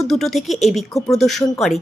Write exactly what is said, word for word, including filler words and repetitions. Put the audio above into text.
দুটো থেকে এই বিক্ষোভ প্রদর্শন করে।